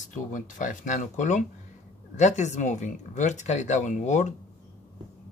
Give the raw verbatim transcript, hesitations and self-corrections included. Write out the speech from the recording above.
two point five nanocoulomb that is moving vertically downward.